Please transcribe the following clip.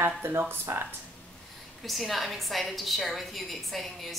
At the Milk Spot. Christina, I'm excited to share with you the exciting news.